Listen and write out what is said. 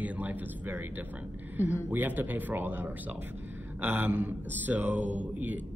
And life is very different. We have to pay for all that ourselves. So.